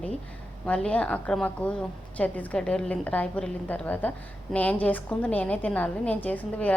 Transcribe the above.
మళ్ళీ అక్కడ మాకు ఛత్తీస్గఢ్ రాయ్పూర్ వెళ్ళిన తర్వాత నేను చేసుకుంది నేనే తినాలి, నేను చేసింది వేరే.